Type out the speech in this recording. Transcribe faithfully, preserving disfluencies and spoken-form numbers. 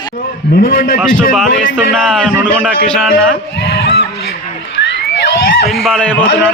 First ball వేస్తున్న నునుగొండ కిషన్ అన్న spin ball వేయబోతున్నాడు.